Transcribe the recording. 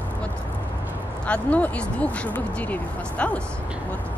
Вот одно из двух живых деревьев осталось. Вот.